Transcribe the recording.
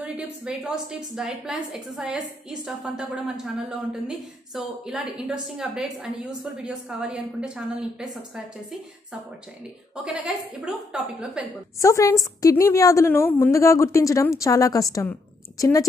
Tips, weight loss tips, diet plans, exercise, ఈ stuff అంతా కూడా మన ఛానల్లో ఉంటుంది. సో ఇలాంటి interesting updates and useful videos కావాలి అనుకుంటే ఛానల్ని ఇప్పుడే సబ్స్క్రైబ్ చేసి సపోర్ట్ చేయండి. ఓకేనా గైస్, ఇప్పుడు టాపిక్లోకి వెళ్ళిపోదాం. So friends, kidney వ్యాధులను ముందుగా గుర్తించడం చాలా కష్టం. చిన్న